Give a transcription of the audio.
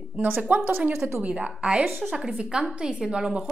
No sé cuántos años de tu vida a eso, sacrificante, diciendo a lo mejor.